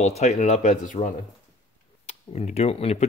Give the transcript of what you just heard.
We'll tighten it up as it's running. When you put